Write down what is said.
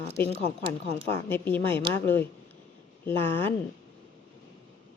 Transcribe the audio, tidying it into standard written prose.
เป็นของขวัญของฝากในปีใหม่มากเลย ร้าน